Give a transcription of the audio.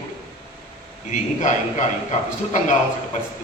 ఇది ఇంకా ఇంకా ఇంకా విస్తృతం కావాల్సిన పరిస్థితి.